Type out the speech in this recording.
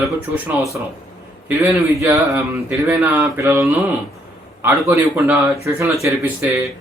Tuition అవసరం. తెలివైన పిల్లలను ఆడుకోనివ్వకుండా ట్యూషన్లో చేర్పిస్తే.